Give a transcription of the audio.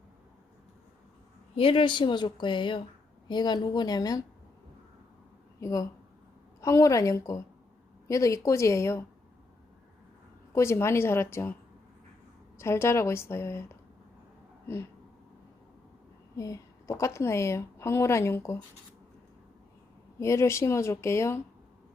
얘를 심어줄 거예요. 얘가 누구냐면 이거 황홀한 연꽃. 얘도 이 꽃이에요. 꽃이 많이 자랐죠. 잘 자라고 있어요. 얘도. 예, 똑같은 애예요. 황홀한 연꽃. 얘를 심어줄게요.